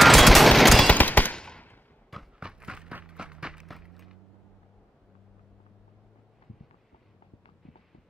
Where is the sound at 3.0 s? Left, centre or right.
Centre.